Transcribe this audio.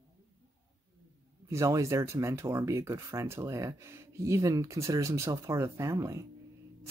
He's always there to mentor and be a good friend to Leia. He even considers himself part of the family.